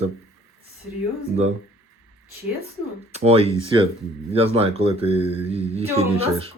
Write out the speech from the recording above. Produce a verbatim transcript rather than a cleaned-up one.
Серйозно? Да. Чесно? Ой, Свет, я знаю, коли ти їх Тьом, у нас. Їхідничаєш.